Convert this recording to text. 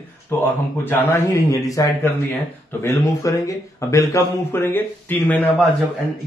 तो और हमको जाना ही नहीं है, डिसाइड कर लिए हैं, तो बेल मूव करेंगे। अब बेल कब मूव करेंगे? 3 महीना बाद, जब।